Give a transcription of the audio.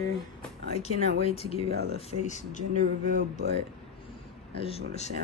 I cannot wait to give y'all a face gender reveal, but I just want to say